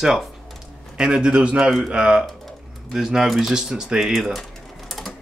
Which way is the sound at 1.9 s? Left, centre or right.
Centre.